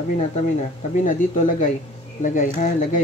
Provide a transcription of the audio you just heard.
Tabi na, tabi na. Tabi na, dito, lagay. Lagay, ha? Lagay.